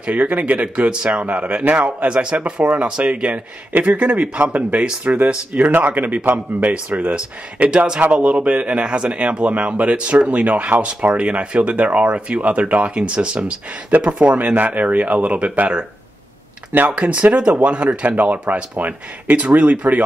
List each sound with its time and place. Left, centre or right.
0.0 s a man's voice: right
2.1 s a man's voice: centre
16.9 s a man's voice: right